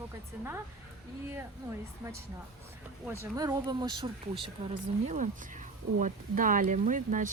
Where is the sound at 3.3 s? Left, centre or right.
Centre.